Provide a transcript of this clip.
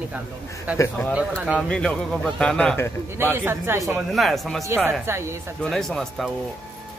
निकाल दो। कभी हमारा तो काम ही लोगों को बताना, बाकी जिनको समझना है समझता है, जो नहीं समझता वो।